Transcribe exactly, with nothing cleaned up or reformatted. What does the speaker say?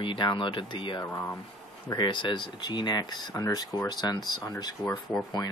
You downloaded the uh, ROM. Right here it says G N X underscore sense underscore four point.